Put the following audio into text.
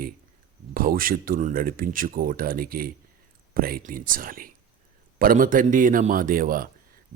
భవిష్యత్తును నడిపించుకోవటానికి ప్రయత్నించాలి. పరమతండ్రి అయిన మా దేవ,